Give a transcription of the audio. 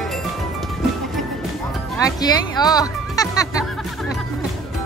¿A quién? Oh.